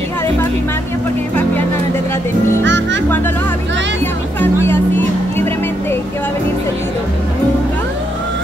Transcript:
Hija de papi y mami es porque mi papi anda detrás de mí. Ajá. Y cuando los ha visto aquí a mi papi así libremente, que va a venir seguido. Nunca.